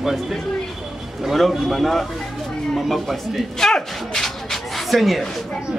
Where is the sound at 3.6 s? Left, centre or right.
Centre.